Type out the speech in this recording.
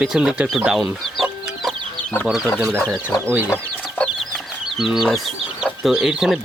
পেছন দিকটা একটু ডাউন, বড়টার জন্য দেখা যাচ্ছে না, ওই যে। তো এইখানে।